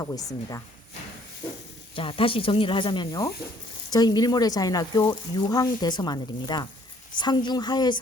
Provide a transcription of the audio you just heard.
하고 있습니다. 자, 다시 정리를 하자면요. 저희 밀모래 자연학교 유황대서마늘입니다. 상중하에서.